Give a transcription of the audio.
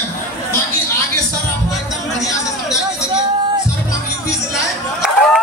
बाकी आगे सर आपको एकदम बढ़िया से समझाएंगे। देखिए सर को हम यूपी से लाए।